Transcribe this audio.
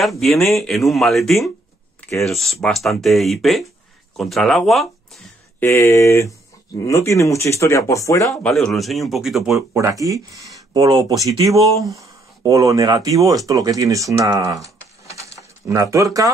Viene en un maletín, que es bastante IP, contra el agua. No tiene mucha historia por fuera, ¿vale? Os lo enseño un poquito por aquí. Polo positivo, polo negativo. Esto lo que tiene es una tuerca.